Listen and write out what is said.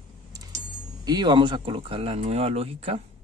Y vamos a colocar la nueva lógica.